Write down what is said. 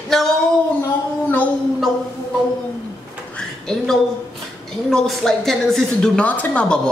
No, no, no, no, no. Ain't no slight tendency to do nothing, my bubble.